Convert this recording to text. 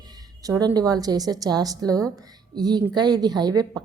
చూడండి వాళ్ళు చేసే చేష్టలు. ఇంకా ఇది హైవే.